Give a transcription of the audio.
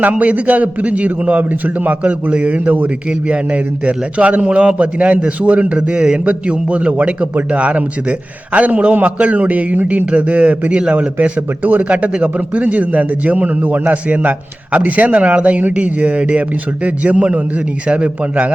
நம்ம எதுக்காக பிரிஞ்சு இருக்கணும் அப்படின்னு சொல்லிட்டு மக்களுக்குள்ள எழுந்த ஒரு கேள்வியாக என்ன எதுன்னு தெரியல. ஸோ அதன் மூலமாக பார்த்தீங்கன்னா இந்த சுவருன்றது 89 உடைக்கப்பட்டு ஆரம்பிச்சுது. அதன் மூலமாக மக்களினுடைய யூனிட்டின்றது பெரிய லெவலில் பேசப்பட்டு ஒரு கட்டத்துக்கு அப்புறம் பிரிஞ்சிருந்த அந்த ஜெர்மன் வந்து ஒன்றா சேர்ந்தாங்க. அப்படி சேர்ந்தனால தான் யூனிட்டி டே அப்படின்னு சொல்லிட்டு ஜெர்மன் வந்து இன்னைக்கு செலிப்ரேட் பண்ணுறாங்க.